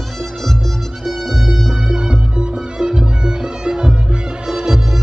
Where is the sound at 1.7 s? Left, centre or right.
Right.